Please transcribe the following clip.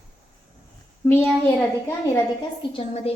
मी आहे राधिका आणि राधिकाच किचनमध्ये.